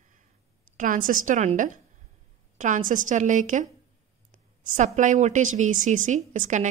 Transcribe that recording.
Transistor ഉണ്ട്. ട്രാൻസിസ്റ്ററിലേക്ക് supply voltage VCC is connected.